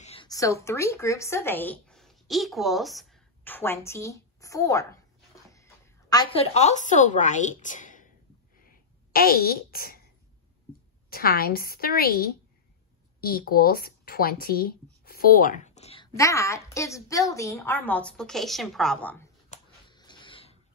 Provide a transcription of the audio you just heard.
So 3 groups of 8 equals 24. I could also write 8 times 3 equals 24. That is building our multiplication problem.